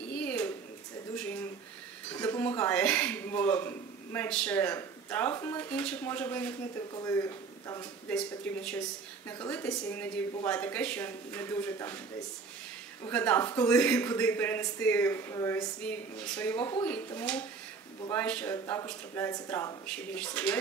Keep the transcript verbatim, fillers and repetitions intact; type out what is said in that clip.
І це дуже їм допомагає, бо менше травм інших може виникнути, коли там десь потрібно щось нахилитися. Іноді буває таке, що не дуже там десь вгадав, коли куди перенести свій, свою вагу, і тому буває, що також трапляються травми ще більш серйозні.